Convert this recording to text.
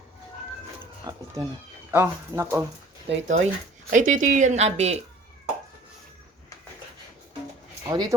Ah, ito na. Oh, nako. Toy toy. Ay, toy toy yan, Abi. Oh, dito.